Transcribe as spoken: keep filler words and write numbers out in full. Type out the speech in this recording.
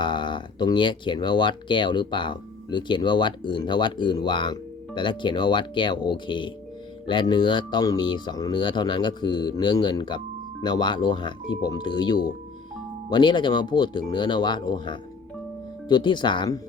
ตรงนี้เขียนว่าวัดแก้วหรือเปล่า หรือเขียนว่าวัดอื่น ถ้าวัดอื่นวาง แต่ถ้าเขียนว่าวัดแก้วโอเค และเนื้อต้องมีสองเนื้อเท่านั้นก็คือเนื้อเงินกับนวะโลหะที่ผมถืออยู่ วันนี้เราจะมาพูดถึงเนื้อนวะโลหะ จุดที่สาม